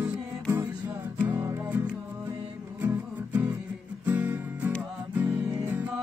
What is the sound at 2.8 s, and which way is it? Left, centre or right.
Music, right.